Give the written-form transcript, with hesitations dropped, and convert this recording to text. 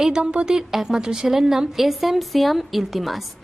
এই দম্পতির একমাত্র ছেলের নাম SM Siam Iltimas.